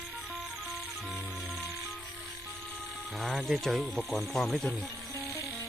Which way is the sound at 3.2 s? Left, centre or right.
Centre.